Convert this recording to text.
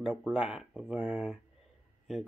Độc lạ và.